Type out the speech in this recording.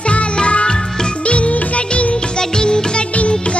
झाला. Drink drink drink drink.